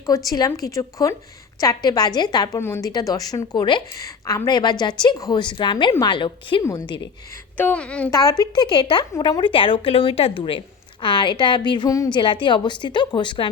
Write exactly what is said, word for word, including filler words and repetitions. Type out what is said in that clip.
করছিলাম কিছুক্ষণ, চারটে বাজে, তারপর মন্দিরটা দর্শন করে আমরা এবার যাচ্ছি ঘোষগ্রামের মা লক্ষ্মীর মন্দিরে। তো তারাপীঠ থেকে এটা মোটামুটি তেরো কিলোমিটার দূরে, আর এটা বীরভূম জেলাতেই অবস্থিত ঘোষগ্রাম।